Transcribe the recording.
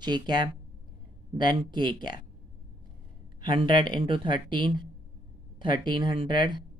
J cap, then k cap. 100 into 13, 1300.